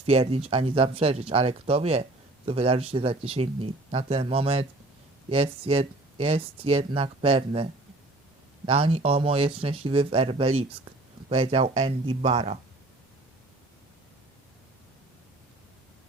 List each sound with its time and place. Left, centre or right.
0.0 s speech: right